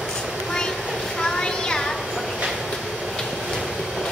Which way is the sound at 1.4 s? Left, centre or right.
Centre.